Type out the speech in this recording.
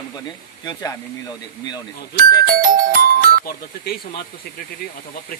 गर्नुपर्ने त्यो चाहिँ हामी मिलाउनेछौँ। जुन व्यक्ति जुन समाजभित्र पर्दछ त्यही समाजको सेक्रेटरी अथवा।